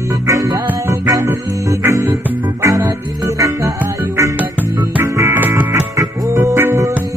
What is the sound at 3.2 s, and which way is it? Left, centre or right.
Music, right.